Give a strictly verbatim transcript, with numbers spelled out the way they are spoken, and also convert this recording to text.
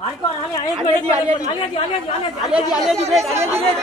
Alia ji, Alia ji, Alia ji, Alia ji, Alia ji, Alia ji, Alia ji, wait, Alia ji, wait.